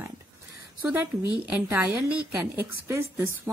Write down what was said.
So that we entirely can express this